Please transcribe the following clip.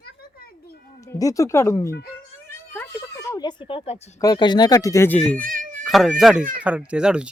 देतो काढून मी. काठी कुठं गावली असली कळकाची? काय कशी नाही काठी ते ह्याची खरड झाड, खरड ते झाडूची.